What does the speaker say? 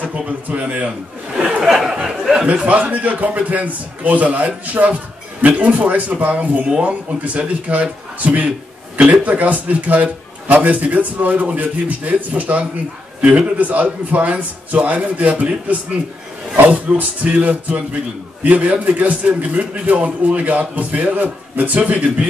Kuppe zu ernähren. Mit fachlicher Kompetenz, großer Leidenschaft, mit unverwechselbarem Humor und Geselligkeit sowie gelebter Gastlichkeit haben es die Wirtsleute und ihr Team stets verstanden, die Hütte des Alpenvereins zu einem der beliebtesten Ausflugsziele zu entwickeln. Hier werden die Gäste in gemütlicher und uriger Atmosphäre mit süffigen Bier.